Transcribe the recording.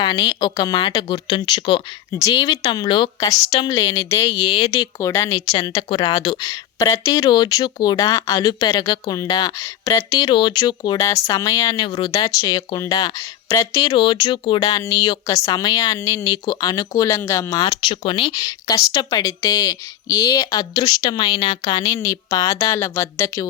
కానీ ఒక మాట గుర్తుంచుకో, జీవితంలో కష్టం లేనిదే ఏది కూడా నీ చెంతకు రాదు. ప్రతిరోజు కూడా అలుపెరగకుండా, ప్రతిరోజు కూడా సమయాన్ని వృధా చేయకుండా, ప్రతిరోజు కూడా నీ యొక్క సమయాన్ని నీకు అనుకూలంగా మార్చుకొని కష్టపడితే ఏ అదృష్టమైనా కానీ నీ పాదాల వద్దకి.